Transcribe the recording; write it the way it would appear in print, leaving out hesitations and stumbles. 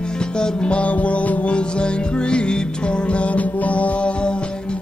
that my world was angry, torn and blind.